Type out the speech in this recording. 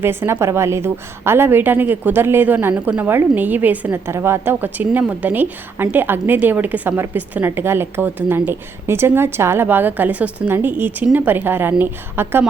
వేసినా పర్వాలేదు. అలా వేయడానికి కుదరలేదు అని అనుకున్న వాళ్ళు నెయ్యి వేసిన తర్వాత ఒక చిన్న ముద్దని అంటే అగ్నిదేవుడికి సమర్పిస్తున్నట్టుగా లెక్క అవుతుందండి. నిజంగా చాలా బాగా కలిసి వస్తుందండి ఈ చిన్న పరిహారాన్ని. అక్క.